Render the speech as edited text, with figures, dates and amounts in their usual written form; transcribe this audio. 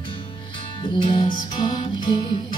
The last one here.